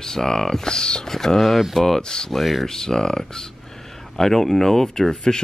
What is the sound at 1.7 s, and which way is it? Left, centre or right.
Speech, centre.